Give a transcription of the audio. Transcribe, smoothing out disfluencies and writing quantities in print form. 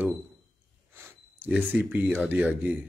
ACP ಆದಿಯಾಗಿ.